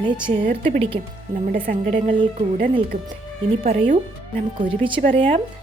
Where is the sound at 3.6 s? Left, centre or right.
Right.